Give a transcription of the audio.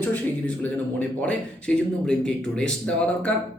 সেই জিনিসগুলো যেন মনে পড়ে, সেই জন্য ব্রেনকে একটু রেস্ট দেওয়া দরকার।